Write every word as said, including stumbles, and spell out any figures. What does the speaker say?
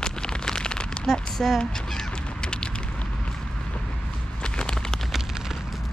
Let's uh,